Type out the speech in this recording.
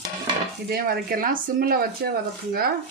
இதையும் வதக்கிடலாம். சிம்மில் வச்சே வதக்குங்க.